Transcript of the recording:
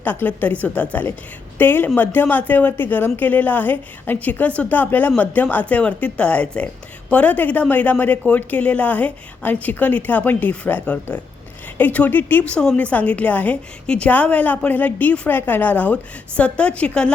टाकलं तरीसुद्धा चालेल. तेल मध्यम आचेवरती गरम केलेलं आहे आणि चिकनसुद्धा आपल्याला मध्यम आचेवरती तळायचं आहे. परत एकदा मैदामध्ये कोट केलेला आहे आणि चिकन इथे आपण डीप फ्राय करतो आहे. एक छोटी टिप्स सोहमने सांगितली आहे की ज्या वेळेला आपण ह्याला डीप फ्राय करणार आहोत, सतत चिकनला.